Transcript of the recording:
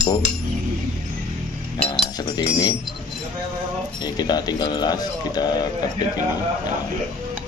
Nah, seperti ini. Ini kita tinggal las, kita kepit ini. Nah.